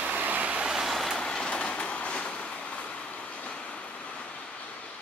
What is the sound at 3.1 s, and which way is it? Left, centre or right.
Vehicle, left.